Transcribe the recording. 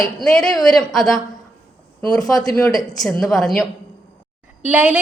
നേരെ വിവരം അതാ നൂർ ഫാത്തിമയോട് ചെന്ന് പറഞ്ഞു. ലൈല.